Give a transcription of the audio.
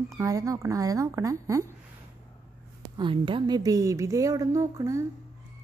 ആരെ നോക്കണ, ആരെ നോക്കണേ? എന്റെ അമ്മ ബേബി ദേ അവിടെ നോക്കണ്.